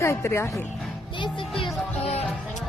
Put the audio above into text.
काहीतरी आहे. तेच ते.